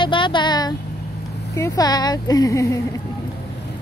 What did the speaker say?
Bye bye. كيفك؟